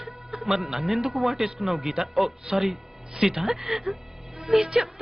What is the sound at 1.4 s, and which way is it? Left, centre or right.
Speech, centre.